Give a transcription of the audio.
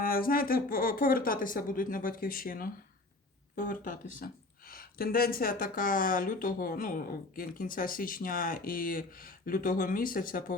Знаєте, повертатися будуть на батьківщину. Повертатися. Тенденція така лютого, ну, кінця січня і лютого місяця.